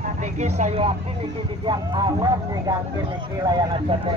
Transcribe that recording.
Niki sayuwakti niki titiang angob nyigangkin niki layangan catur.